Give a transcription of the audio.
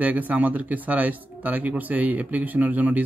দেখা গেছে আমাদেরকে ছাড়াই তারা কী করছে, এই অ্যাপ্লিকেশনের জন্য।